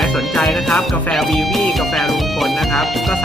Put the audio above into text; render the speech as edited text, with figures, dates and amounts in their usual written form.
สนใจนะครับ กาแฟวีวีกาแฟลุงพลนะครับก็